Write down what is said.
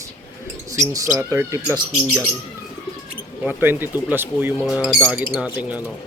Since 30 plus po yan. Mga 22 plus po yung mga dagit nating ano.